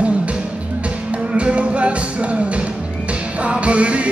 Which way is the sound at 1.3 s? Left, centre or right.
Right.